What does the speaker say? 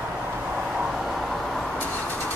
(no speech)